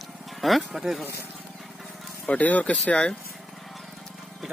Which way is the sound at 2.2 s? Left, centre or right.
Left.